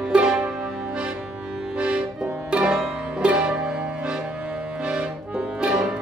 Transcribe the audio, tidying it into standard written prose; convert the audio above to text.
(no speech)